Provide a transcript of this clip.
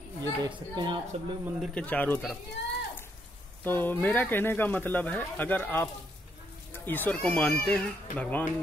ये देख सकते हैं आप सब लोग मंदिर के चारों तरफ। तो मेरा कहने का मतलब है, अगर आप ईश्वर को मानते हैं, भगवान।